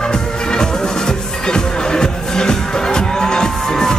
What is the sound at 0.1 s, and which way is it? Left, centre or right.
Music, centre.